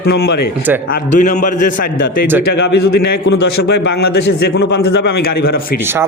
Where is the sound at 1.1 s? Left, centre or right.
Left.